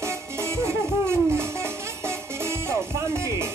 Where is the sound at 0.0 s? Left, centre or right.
Right.